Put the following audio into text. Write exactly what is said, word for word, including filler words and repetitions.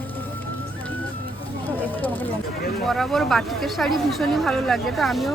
বরাবর বাটিকের শাড়ি ভীষণই ভালো লাগে, তো আমিও।